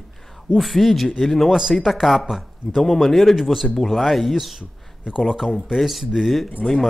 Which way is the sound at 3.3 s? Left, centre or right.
Centre.